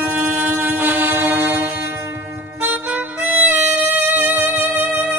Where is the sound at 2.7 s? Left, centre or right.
Right.